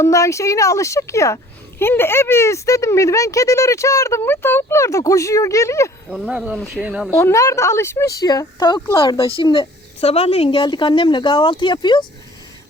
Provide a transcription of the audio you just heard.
Ondan şeyine alışık ya. Şimdi evi istedim miydi? Ben kedileri çağırdım mı tavuklar da koşuyor geliyor. Onlar da onun şeyine alışmış. Onlar da alışmış ya tavuklar da. Şimdi sabahleyin geldik annemle kahvaltı yapıyoruz.